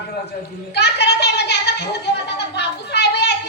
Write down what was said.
करायचं आहे तुम्ही? का करत आहे म्हणजे आता खूप दिवस आता बाबूसाहेब आहेत.